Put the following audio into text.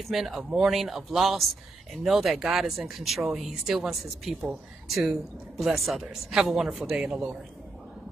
Of mourning, of loss, and know that God is in control. He still wants his people to bless others. Have a wonderful day in the Lord.